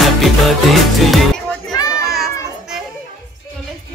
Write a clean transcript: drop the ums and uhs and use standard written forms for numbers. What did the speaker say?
Happy birthday to you. হচ্ছে সবাই আস্তে আস্তে চলে এসেছে।